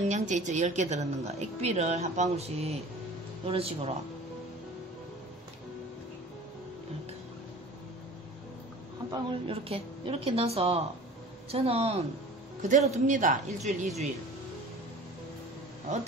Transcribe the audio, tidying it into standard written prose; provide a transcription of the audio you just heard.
영양제 있죠? 10개 들었는 거. 액비를 한 방울씩 이런 식으로 이렇게 한 방울 이렇게 넣어서 저는 그대로 둡니다. 일주일, 2주일.